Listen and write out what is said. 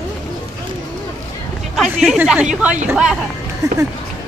Cái gì chả yêu khó à.